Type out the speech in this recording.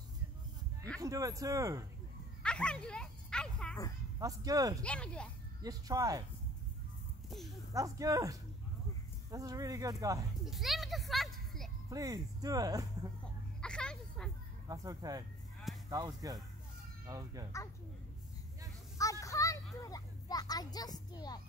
You can do it too. I can do it. I can. That's good. Let me do it. Just try. That's good. This is really good, guy. Let me do front flip. Please, do it. I can't do front flip. That's okay. That was good. That was good. I can't do it like that. I just do it.